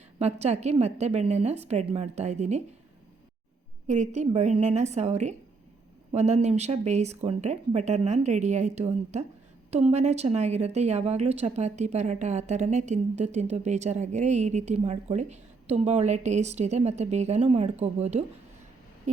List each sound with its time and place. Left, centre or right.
0.2 s a woman's voice: right
3.8 s a woman's voice: right
19.1 s a sound: right